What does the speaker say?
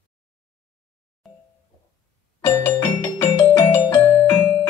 (no speech)